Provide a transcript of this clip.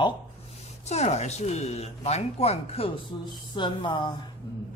好，再来是蓝冠克斯参吗？嗯。